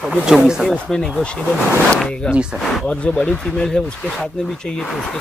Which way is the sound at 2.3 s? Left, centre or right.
Centre.